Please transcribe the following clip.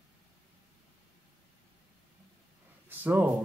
So.